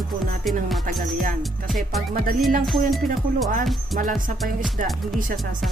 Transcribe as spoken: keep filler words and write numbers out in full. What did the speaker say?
Po natin ng matagal yan. Kasi pag madali lang po yan pinakuluan, malansa pa yung isda, hindi siya sasarap.